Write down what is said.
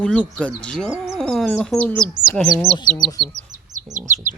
Hulog ka dyan. Mahulog ka. Himos, himos, himos. Himos.